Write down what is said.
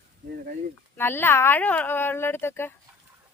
നല്ല ആഴം ഉള്ളിടത്തൊക്കെ.